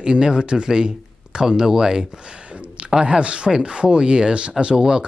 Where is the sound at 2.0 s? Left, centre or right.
Right.